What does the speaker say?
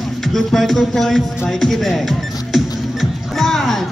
Good for 2 points by Quebec. Man.